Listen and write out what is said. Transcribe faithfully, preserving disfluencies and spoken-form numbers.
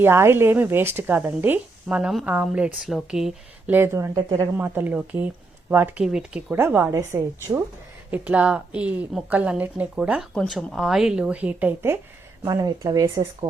ఈ ఆయిల్ ఏమి వేస్ట్ కాదండి. మనం ఆమ్లెట్స్లోకి లేదు అంటే తిరగమాతల్లోకి వాటికి వీటికి కూడా వాడేసేయచ్చు. ఇట్లా ఈ ముక్కలన్నిటినీ కూడా కొంచెం ఆయిల్ హీట్ అయితే మనం ఇట్లా వేసేసుకో.